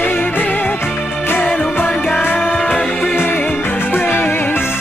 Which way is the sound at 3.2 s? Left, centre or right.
Left.